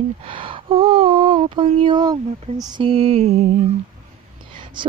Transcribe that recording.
Upang iyong mapansin. Sa